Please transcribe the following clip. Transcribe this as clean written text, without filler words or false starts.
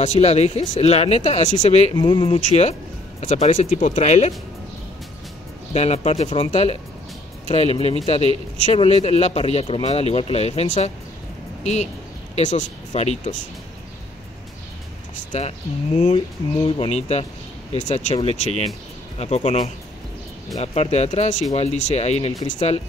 Así la dejes. La neta, así se ve muy, muy, muy chida. Hasta parece tipo tráiler. Vean la parte frontal. Trae el emblemita de Chevrolet, la parrilla cromada, al igual que la defensa. Y esos faritos. Está muy, muy bonita esta Chevrolet Cheyenne. ¿A poco no? La parte de atrás igual dice ahí en el cristal.